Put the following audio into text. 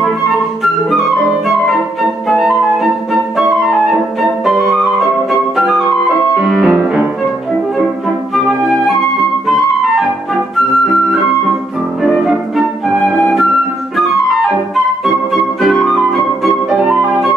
(no speech)